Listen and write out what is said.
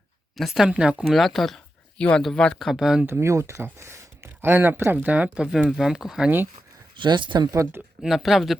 Następny akumulator i ładowarka będą jutro. Ale naprawdę powiem wam, kochani, że jestem naprawdę.